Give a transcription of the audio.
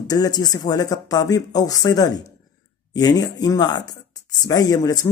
التي يصفها لك الطبيب أو الصيدلي، يعني اما 7 أيام ولا.